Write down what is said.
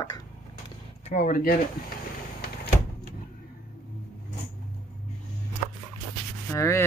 Come over to get it. There he